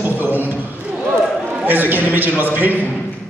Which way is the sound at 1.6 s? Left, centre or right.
Right.